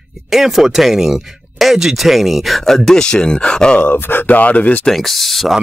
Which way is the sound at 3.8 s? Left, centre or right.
Left.